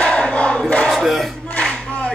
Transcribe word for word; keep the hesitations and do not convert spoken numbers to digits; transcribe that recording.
Get all the stuff.